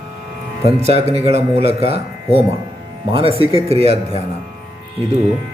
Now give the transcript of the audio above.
ಪಂಚಾಗ್ನಿಗಳ ಮೂಲಕ ಹೋಮ, ಮಾನಸಿಕ ಕ್ರಿಯಾಧ್ಯಾನ. ಇದು.